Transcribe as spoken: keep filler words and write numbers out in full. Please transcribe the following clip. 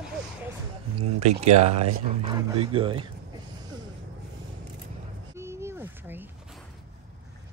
Big guy. Big guy. What are you doing, Free?